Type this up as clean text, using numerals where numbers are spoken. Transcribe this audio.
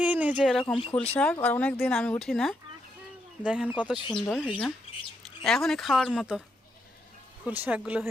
নিজে এরকম ফুল শাক, আর অনেক দিন আমি উঠি না। দেখেন কত সুন্দর, এই যে এখনই খাওয়ার মতো ফুল শাকগুলো।